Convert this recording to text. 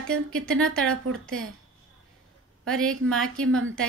हम कितना तड़प उठते हैं, पर एक माँ की ममता।